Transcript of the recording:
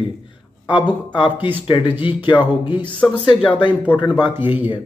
अब आपकी स्ट्रेटजी क्या होगी, सबसे ज्यादा इंपॉर्टेंट बात यही है।